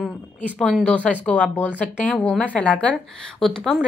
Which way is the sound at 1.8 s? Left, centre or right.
Centre.